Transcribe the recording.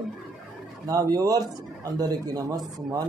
నా వ్యూవర్స్ అందరికీ నమస్సుమాన్.